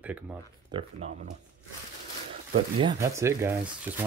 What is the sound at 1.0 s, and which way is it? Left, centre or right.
Speech, right.